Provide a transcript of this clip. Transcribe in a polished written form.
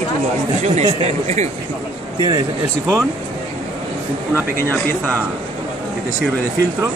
Tienes el sifón, una pequeña pieza que te sirve de filtro.